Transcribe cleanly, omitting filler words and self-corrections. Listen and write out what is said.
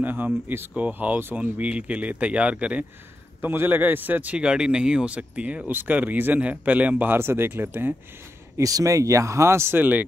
हम इसको house on wheel के लिए तैयार करें। तो मुझे लगा इससे अच्छी गाड़ी नहीं हो सकती है। उसका रीज़न है, पहले हम बाहर से देख लेते हैं। इसमें यहाँ से लेकर